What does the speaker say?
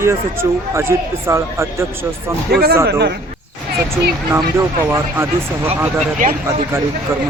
सचिव अजित पिसाळ, अध्यक्ष संतोष जाधव, सचिव नामदेव पवार आदीसह आगारातील अधिकारी कर्मचारी.